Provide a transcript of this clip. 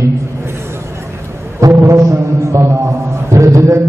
Poproszę pana prezydenta.